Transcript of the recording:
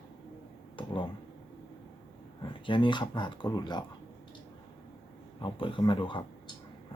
ตกลง แค่นี้ครับรหัสก็หลุดแล้ว ลองเปิดขึ้นมาดูครับ